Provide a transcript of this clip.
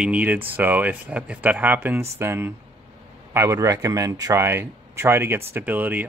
Needed. So if that happens, then I would recommend try to get stability.